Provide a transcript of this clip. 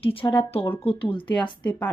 ছাড়া তর্ক তুলতে আসতে পারে।